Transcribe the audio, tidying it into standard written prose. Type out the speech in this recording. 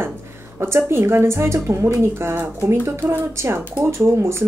어차피 인간은 사회적 동물이니까 고민도 털어놓지 않고 좋은 모습.